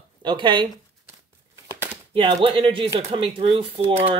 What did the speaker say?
Okay? Yeah, what energies are coming through for